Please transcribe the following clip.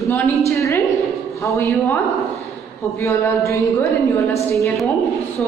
Good morning, children. How are you all? Hope you all are doing good and you all are staying at home. So